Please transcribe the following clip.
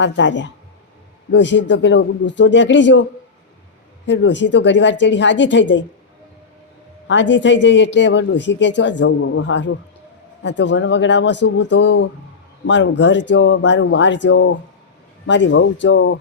આવતા રહ્યા. ડોશી તો પેલો ડૂચો નીકળી ગયો. એ ડોશી તો ઘણી વાર ચડી હાજી થઈ ગઈ. હાજી થઈ જઈ એટલે હવે ડોશી કે ચો જવું હવે સારું, આ તો વનવગડામાં શું, હું તો મારું ઘર ચો, મારું બહાર ચો, મારી વહુ ચો.